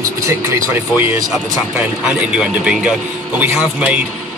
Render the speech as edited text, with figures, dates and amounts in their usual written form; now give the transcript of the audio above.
Particularly 24 years at the Tap End and Innuendo Bingo, but we have made